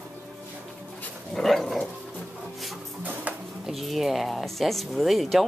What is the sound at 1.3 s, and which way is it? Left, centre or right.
Dog, centre.